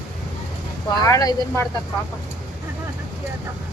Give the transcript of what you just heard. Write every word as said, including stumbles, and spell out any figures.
ಭಾಳ ಇದನ್ ಮಾಡ್ತಾರ ಪಾಪ.